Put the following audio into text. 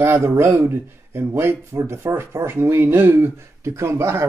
By the road and wait for the first person we knew to come by.